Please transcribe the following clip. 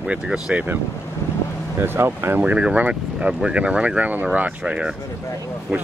We have to go save him. Yes, oh, and we're gonna go run. We're gonna run aground on the rocks right here.